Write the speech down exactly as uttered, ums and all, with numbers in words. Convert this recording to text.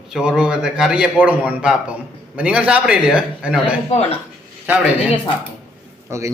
சோறு அந்த கறியை போடுங்க, பார்ப்போம். நீங்கள் சாப்பிடலையோ என்னோட? இப்போ வேணாம். சாப்பிடலையா? நீங்கள் சாப்பிடுங்க. ஓகே.